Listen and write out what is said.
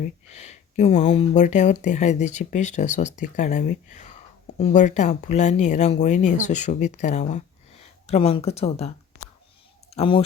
किंवा उंबरठ्यावरती हळदीची पेस्ट स्वस्तिक काढावी. उंबरठा फुलांनी, रांगोळीने सुशोभित करावा. क्रमांक 14.